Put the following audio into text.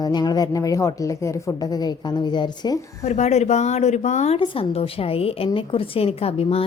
ഞങ്ങൾ വരുന്ന വഴി ഹോട്ടലിൽ കയറി ഫുഡൊക്കെ കഴിക്കാമെന്ന് വിചാരിച്ച് ഒരുപാട് ഒരുപാട് ഒരുപാട് സന്തോഷമായി. എന്നെക്കുറിച്ച് എനിക്ക് അഭിമാനം.